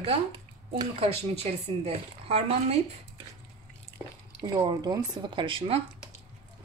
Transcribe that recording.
Da unlu karışımın içerisinde harmanlayıp bu yoğurduğum sıvı karışımı.